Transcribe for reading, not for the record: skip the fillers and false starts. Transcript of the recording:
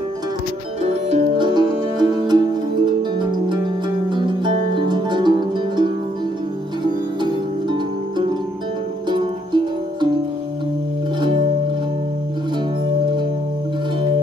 (no speech)